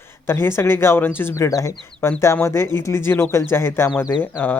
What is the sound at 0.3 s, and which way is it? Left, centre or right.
Speech, left.